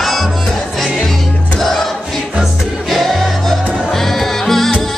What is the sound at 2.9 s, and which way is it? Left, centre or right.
Music, centre.